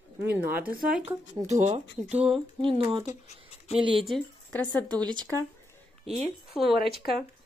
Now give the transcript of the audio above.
Не надо, зайка. Да, да, не надо. Миледи, красотулечка и Флорочка.